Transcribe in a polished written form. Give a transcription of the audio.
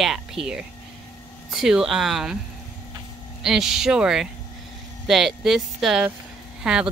Gap here to ensure that this stuff have a